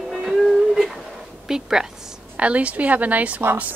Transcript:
Big breaths. At least we have a nice warm